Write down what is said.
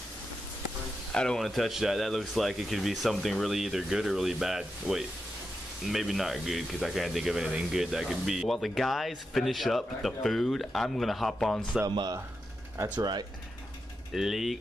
I don't want to touch that. That looks like it could be something really either good or really bad. Wait, maybe not good, because I can't think of anything good that could be. While the guys finish up the food, I'm going to hop on some, that's right, League.